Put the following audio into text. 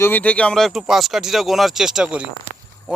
জমি থেকে আমরা একটু পাশকাঠিটা গোনার চেষ্টা করি।